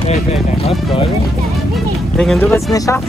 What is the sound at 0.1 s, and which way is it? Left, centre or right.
Speech, centre.